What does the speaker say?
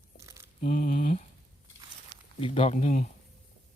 อีกดอกหนึ่ง